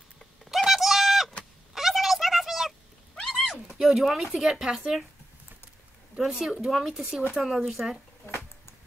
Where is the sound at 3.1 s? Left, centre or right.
Centre.